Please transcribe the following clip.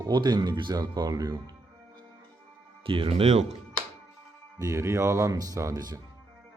O denli güzel parlıyor. Diğerinde yok. Diğeri yağlanmış sadece.